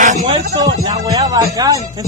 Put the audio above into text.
Muerto, la weá bacán.